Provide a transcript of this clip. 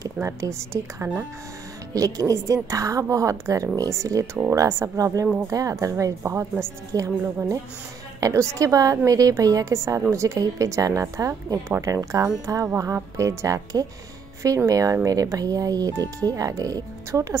कितना टेस्टी खाना। लेकिन इस दिन था बहुत गर्मी, इसीलिए थोड़ा सा प्रॉब्लम हो गया, अदरवाइज़ बहुत मस्ती की हम लोगों ने। एंड उसके बाद मेरे भैया के साथ मुझे कहीं पे जाना था, इम्पोर्टेंट काम था, वहाँ पे जाके फिर मैं और मेरे भैया ये देखिए आ गए एक छोटा।